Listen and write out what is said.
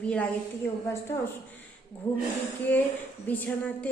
বিয়ের আগের থেকে অভ্যাসটা ঘুম থেকে বিছানাতে।